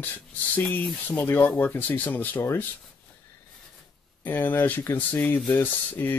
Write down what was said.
See some of the artwork and see some of the stories. And as you can see, this